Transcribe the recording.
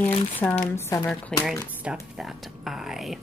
And some summer clearance stuff that I